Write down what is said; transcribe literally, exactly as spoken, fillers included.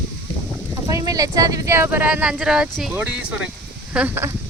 அப்பா இனிமேல் லட்சாதிபதி ஆக போறா அந்த அஞ்சு ரூபா வச்சு. கோடீஸ்வரன்.